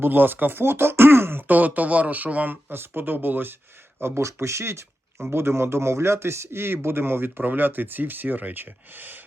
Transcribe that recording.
Будь ласка, фото того товару, що вам сподобалось, або ж пишіть, будемо домовлятись і будемо відправляти ці всі речі.